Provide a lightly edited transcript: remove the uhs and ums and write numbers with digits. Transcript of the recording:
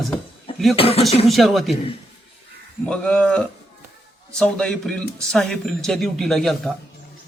लेकरं कशी हुशार होते. मग 14 एप्रिल 6 एप्रिलच्या ड्युटीला गेलता.